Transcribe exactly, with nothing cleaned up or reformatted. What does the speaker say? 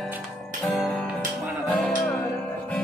Mana?